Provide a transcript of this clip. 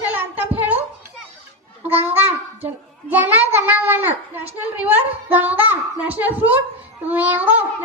Anthem ಹೇಳು. Ganga. Jana Gana Mana. National river? Ganga. National fruit? Mango.